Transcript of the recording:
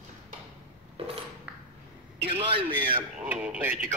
Оригинальные эти.